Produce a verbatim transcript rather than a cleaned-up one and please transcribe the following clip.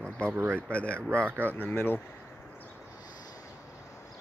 My bubble right by that rock out in the middle.